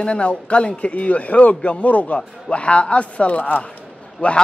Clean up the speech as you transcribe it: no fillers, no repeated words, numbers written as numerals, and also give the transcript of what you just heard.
Qalinka iyo xoogga muruqa waxaa asal ah.